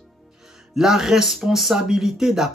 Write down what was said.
La responsabilité.